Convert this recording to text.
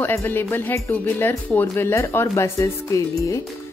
Available है two wheeler, four wheeler और buses के लिए।